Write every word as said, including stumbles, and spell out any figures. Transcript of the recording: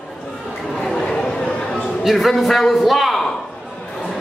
Il veut nous faire revoir.